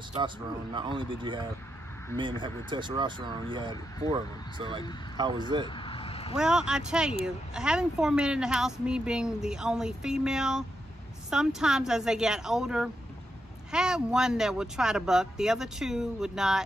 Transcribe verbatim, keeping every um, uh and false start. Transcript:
Testosterone. Not only did you have men with testosterone, you had four of them. So, like, how was that? Well, I tell you, having four men in the house, me being the only female, sometimes as they get older, had one that would try to buck, the other two would not.